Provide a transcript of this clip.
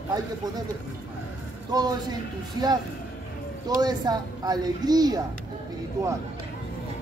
Hay que ponerle todo ese entusiasmo, toda esa alegría espiritual.